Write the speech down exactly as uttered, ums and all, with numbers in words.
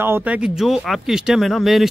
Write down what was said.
होता है कि जो आपकी स्टेम है ना, मेन।